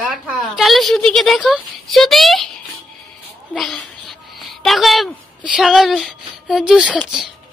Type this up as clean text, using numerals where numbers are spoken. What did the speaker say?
চলো সুতিকে দেখো, সুতি দেখো, দেখো সকাল জুস খাচ্ছে।